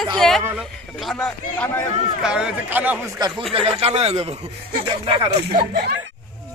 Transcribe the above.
কানা কানা ফুচকা হয়েছে, কানা ফুচকা, ফুচকা গেলে কানা হয়ে যাবো। দেখ না।